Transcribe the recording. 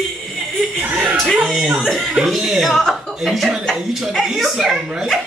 Oh, yeah. And you trying to eat something, right?